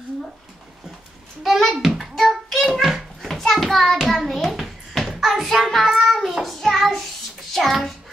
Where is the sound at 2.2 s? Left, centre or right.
Centre.